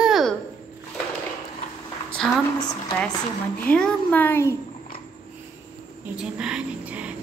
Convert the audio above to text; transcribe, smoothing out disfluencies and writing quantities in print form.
Thomas Sebastian.